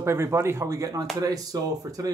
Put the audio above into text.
Everybody, how are we getting on today? So for today's